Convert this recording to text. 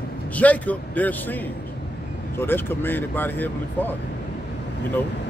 Jacob their sins. So that's commanded by the Heavenly Father, you know.